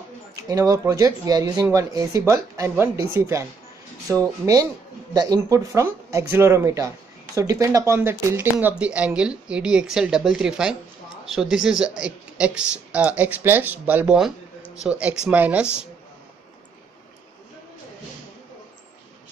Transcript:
In our project we are using one AC bulb and one DC fan. So main the input from accelerometer. So depend upon the tilting of the angle ADXL 335. So this is X plus bulb on, so X minus.